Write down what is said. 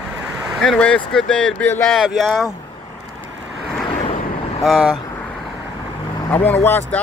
Anyway, it's a good day to be alive, y'all. I want to watch the